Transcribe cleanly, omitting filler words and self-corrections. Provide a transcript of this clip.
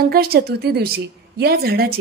संकष्ट चतुर्थी दिवशी या झाडाची.